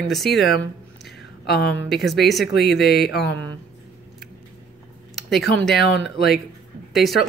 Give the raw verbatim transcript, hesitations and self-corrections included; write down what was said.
To see them, um, because basically they, um, they come down, like they start.